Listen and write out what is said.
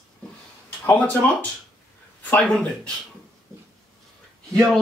How much amount? 500. Here.